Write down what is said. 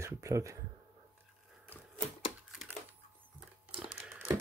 Plug.